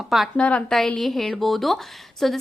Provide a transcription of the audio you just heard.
Partner ಅಂತ ಇಲ್ಲಿ ಹೇಳ್ಬೋದು. ಸೊ.